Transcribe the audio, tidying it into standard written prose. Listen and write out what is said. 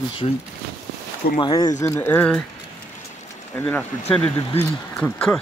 Street, put my hands in the air, and then I pretended to be concussed.